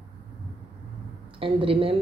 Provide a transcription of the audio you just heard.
And remember.